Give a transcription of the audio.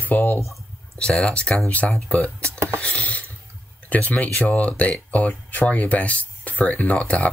Fall, so that's kind of sad, but just make sure that, or try your best for it not to happen.